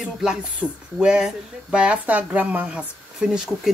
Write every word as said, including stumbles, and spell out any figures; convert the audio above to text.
Black soup, where by after grandma has finished cooking.